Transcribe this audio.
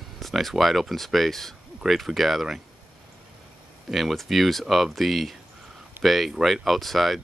It's a nice wide open space, great for gathering. And with views of the bay right outside.